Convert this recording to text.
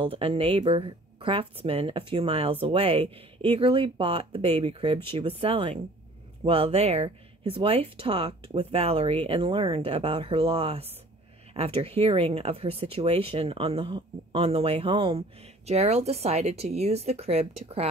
A neighbor craftsman a few miles away eagerly bought the baby crib she was selling. While there, his wife talked with Valerie and learned about her loss. After hearing of her situation on the way home, Gerald decided to use the crib to craft.